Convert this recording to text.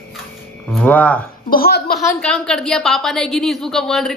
वाह, बहुत महान काम कर दिया पापा ने, Guinness book of world.